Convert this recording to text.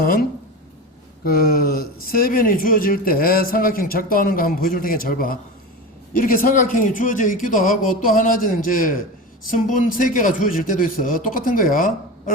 그 세 변이 주어질 때 삼각형 작도하는 거 한번 보여줄 테니까 잘 봐. 이렇게 삼각형이 주어져 있기도 하고 또 하나는 이제 선분 세 개가 주어질 때도 있어. 똑같은 거야.